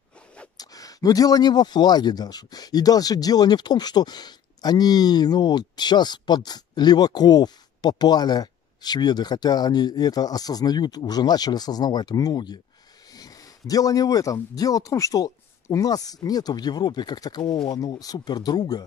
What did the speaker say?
Но дело не во флаге даже. И даже дело не в том, что они, ну, сейчас под леваков попали шведы, хотя они это осознают, уже начали осознавать многие. Дело не в этом. Дело в том, что у нас нету в Европе как такового, ну, супер друга.